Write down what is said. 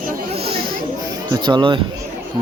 তো চলো।